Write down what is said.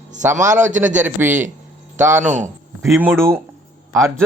సమాలోచన జరిపి తాను భీముడు, అర్జునుడు.